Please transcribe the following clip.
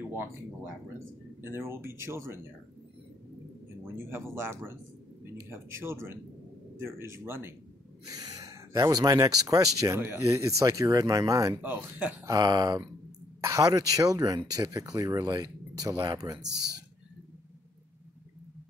Walking the labyrinth, and there will be children there. And when you have a labyrinth and you have children, there is running. That was my next question. Oh, yeah. It's like you read my mind. Oh. How do children typically relate to labyrinths?